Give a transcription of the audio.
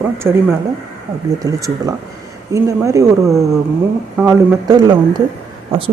செடி மேலே அப்படியே தெளித்து விடலாம். இந்த மாதிரி ஒரு 3-4 மெத்தடில் வந்து.